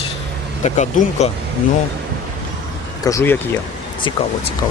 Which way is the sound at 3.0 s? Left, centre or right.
Centre.